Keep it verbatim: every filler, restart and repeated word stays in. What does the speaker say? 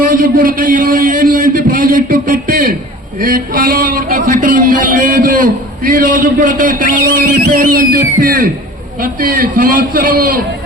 రోజు కూడా ఇరవై ఏళ్ళైంది ప్రాజెక్టు కట్టి, ఏ కాలువ కూడా సక్రమంగా లేదు. ఈ రోజు కూడా కాలువ రిపేర్లు అని చెప్పి ప్రతి సంవత్సరము.